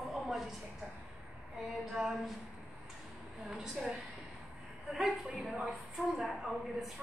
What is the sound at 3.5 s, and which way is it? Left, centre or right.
Speech, centre.